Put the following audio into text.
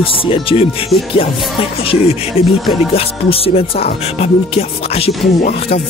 Seyè Dye, e ki ap vwayaje, ebyen, Pè de gras, pou semèn sa, pami moun ki ap vwayaje pou mwa, k ap.